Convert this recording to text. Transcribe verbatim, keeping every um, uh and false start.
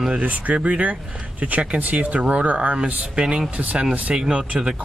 The distributor to check and see if the rotor arm is spinning to send the signal to the